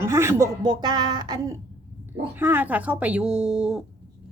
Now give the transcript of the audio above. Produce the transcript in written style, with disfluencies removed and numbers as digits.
หาบ่กล้าอัน หาค่ะ เข้าไปอยู่